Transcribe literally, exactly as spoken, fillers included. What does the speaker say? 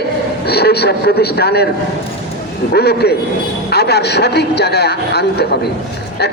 সেই সব প্রতিষ্ঠানের গুলোকে আবার সঠিক জায়গায় আনতে হবে।